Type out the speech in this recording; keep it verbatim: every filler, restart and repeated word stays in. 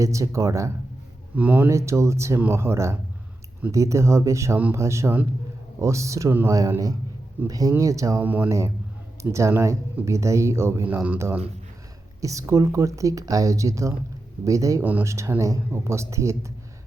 হয়েছে কড়া, মনে চলছে মহড়া, দিতে হবে সম্ভাষণ অশ্রু নয়নে, ভেঙে যাওয়া মনে জানাই বিদায়ী অভিনন্দন। স্কুল কর্তৃক আয়োজিত বিদায়ী অনুষ্ঠানে উপস্থিত।